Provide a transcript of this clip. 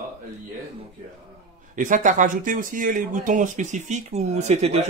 Elle y est, donc. Et ça, t'as rajouté aussi les boutons spécifiques ou c'était déjà?